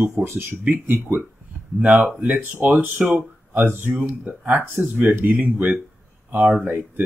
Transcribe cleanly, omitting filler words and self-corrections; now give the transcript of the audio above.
Forces should be equal. Now let's also assume the axes we are dealing with are like this.